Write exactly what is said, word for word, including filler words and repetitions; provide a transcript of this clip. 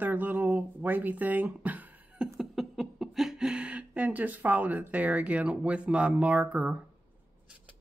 Little wavy thing and just followed it there again with my marker.